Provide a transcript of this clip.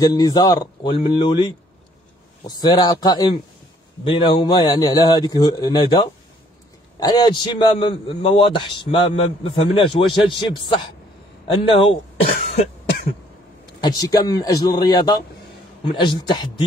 ديال نزار والملولي والصراع القائم بينهما يعني على هذيك ندى. يعني هذا الشيء ما واضحش، ما فهمناش واش هذا الشيء بصح انه هذا الشيء كان من أجل الرياضة ومن أجل التحدي.